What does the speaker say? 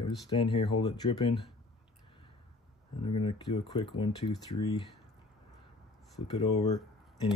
Just stand here, hold it dripping. And we're gonna do a quick 1, 2, 3, flip it over.